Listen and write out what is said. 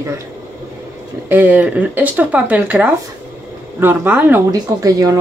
Esto es papel craft normal, lo único que yo lo